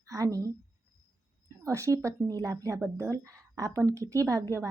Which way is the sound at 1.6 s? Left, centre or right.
Right.